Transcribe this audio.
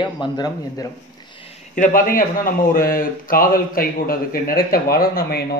மந்திரம் எந்திரம். இதை பார்த்தீங்க அப்படின்னா நம்ம ஒரு காதல் கைகூடுறதுக்கு நிறைத்த வரன் அமையணும்.